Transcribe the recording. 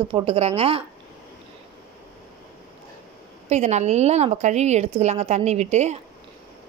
போட்டுக்கிறாங்க. இப்போ இதை நல்லா நம்ம கழுவி எடுத்துக்கலாங்க தண்ணி விட்டு.